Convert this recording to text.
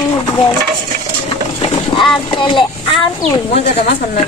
আর তাহলে আর কই? মজাটা মাখন না।